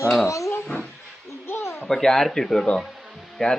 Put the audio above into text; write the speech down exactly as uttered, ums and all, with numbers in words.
ആണോ? അപ്പൊ ക്യാരറ്റ് ഇട്ടു കേട്ടോ. ക്യാരറ്റ്.